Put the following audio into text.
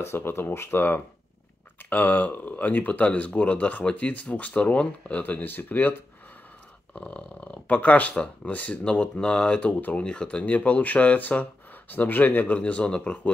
Потому что они пытались город охватить с двух сторон, это не секрет. Пока что, на это утро у них это не получается. Снабжение гарнизона проходит.